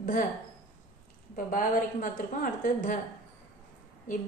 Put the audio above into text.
ப. இப்போ ப வரைக்கும் பார்த்துருக்கோம். அடுத்தது ப. இப்.